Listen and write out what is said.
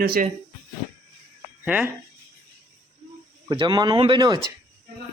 છે? હે, જમવાનું શું બન્યું છે?